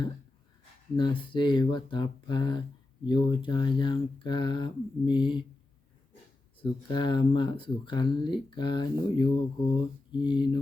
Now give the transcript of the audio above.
na sevitabbā. Yo cāyaṃ kāmesu kāmasukhallikānuyogo hīno